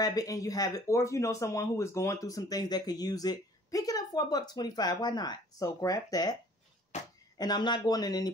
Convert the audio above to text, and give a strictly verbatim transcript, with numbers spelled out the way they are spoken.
Grab it and you have it. Or if you know someone who is going through some things that could use it, pick it up for a buck twenty-five. Why not? So grab that. And I'm not going in any